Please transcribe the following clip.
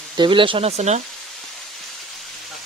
টেবিলেশন আছে না?